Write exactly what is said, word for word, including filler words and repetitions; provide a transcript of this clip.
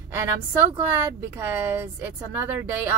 And I'm so glad because it's another day.